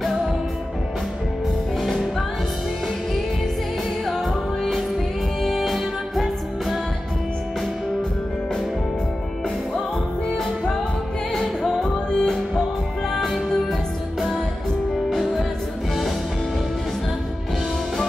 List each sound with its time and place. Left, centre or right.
1.8 s music: centre
4.0 s music: centre
10.3 s music: centre
11.4 s music: centre
12.1 s music: centre
13.1 s music: centre
15.0 s music: centre